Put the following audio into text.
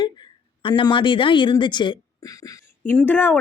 அந்த மாதிரி தான் இருந்துச்சு. இந்திராவோட.